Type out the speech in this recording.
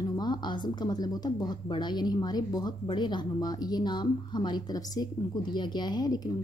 रहनुमा आज़म का मतलब होता है बहुत बड़ा, यानी हमारे बहुत बड़े रहनुमा। ये नाम हमारी तरफ से उनको दिया गया है, लेकिन।